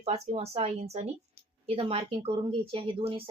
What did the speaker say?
5 किंवा 6 इंचानी इथं मार्किंग करून घ्यायची आहे दोन्ही.